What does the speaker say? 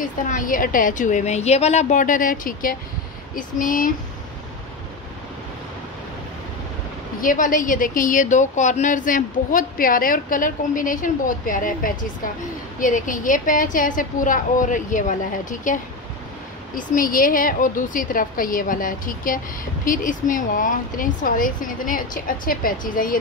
इस तरह ये अटैच हुए हुए हैं। ये वाला बॉर्डर है, ठीक है। इसमें ये वाले, ये देखें, ये दो कॉर्नर्स हैं, बहुत प्यारे और कलर कॉम्बिनेशन बहुत प्यारा है पैचेस का। ये देखें, ये पैच है ऐसे पूरा और ये वाला है, ठीक है। इसमें ये है और दूसरी तरफ का ये वाला है, ठीक है। फिर इसमें वहाँ इतने सारे, इसमें इतने अच्छे अच्छे पैचेस हैं। ये।